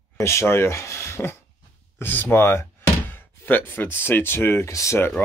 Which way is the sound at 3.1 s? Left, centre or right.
Left.